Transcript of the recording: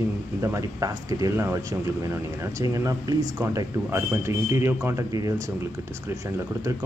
இந்த மாதிரி பேஸ்கெட் எல்லாம் வச்சு உங்களுக்கு வேணும் நீங்கள் நினச்சிங்கன்னா please contact to Urban Tree Interior. Contact details உங்களுக்கு டிஸ்கிரிப்ஷனில் கொடுத்துருக்கோம்.